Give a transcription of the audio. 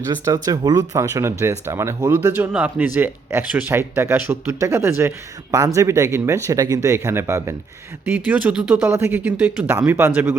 ড্রেসটা হচ্ছে হলুদ ফাংশনের ড্রেসটা, মানে হলুদের জন্য আপনি যে 160 টাকা 70 টাকাতে যে পাঞ্জাবিটা কিনবেন সেটা কিন্তু এখানে পাবেন। তৃতীয় চতুর্থ তলা থেকে কিন্তু একটু দামি পাঞ্জাবিগুলো।